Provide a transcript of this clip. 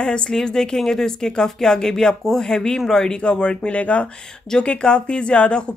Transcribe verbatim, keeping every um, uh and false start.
है। स्लीव्स देखेंगे तो इसके कफ के आगे भी आपको हैवी एम्ब्रॉयडरी का वर्क मिलेगा, जो कि काफ़ी ज़्यादा।